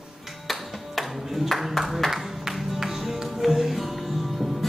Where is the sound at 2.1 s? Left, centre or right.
Centre.